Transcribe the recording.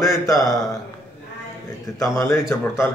Boleta está mal hecha por tal.